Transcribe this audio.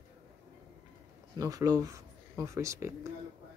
Enough love, enough respect.